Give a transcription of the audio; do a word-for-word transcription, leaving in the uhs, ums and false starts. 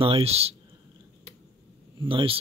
Nice, nice.